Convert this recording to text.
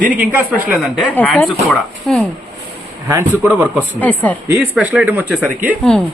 దీనికి ఇంకా స్పెషల్ ఏంటంటే హ్యాండ్స్ కూడా వర్క్ వస్తుంది. Yes, sir. ఈ స్పెషల్ ఐటమ్ వచ్చేసరికి.